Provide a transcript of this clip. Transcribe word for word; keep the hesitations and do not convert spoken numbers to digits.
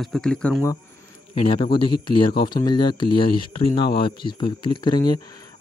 इस पर क्लिक करूँगा एंड यहाँ पे आपको देखिए क्लियर का ऑप्शन मिल जाएगा, क्लियर हिस्ट्री ना, आप इस पर क्लिक करेंगे।